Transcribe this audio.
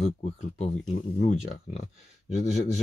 Zwykłych ludziach. No. Że